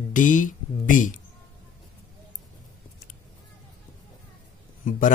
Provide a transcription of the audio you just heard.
DB।